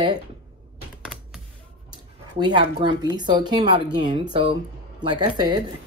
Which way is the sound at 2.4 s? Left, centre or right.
Centre.